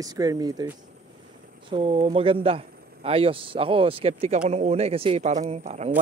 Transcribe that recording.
Square meters. So maganda. Ayos. Ako, skeptic ako nung una eh, kasi parang